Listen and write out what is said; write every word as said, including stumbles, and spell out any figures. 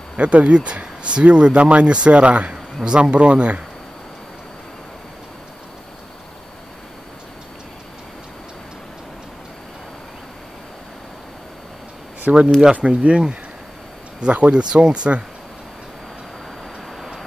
Это вид с виллы Домани Сера в Замброне. Сегодня ясный день, заходит солнце.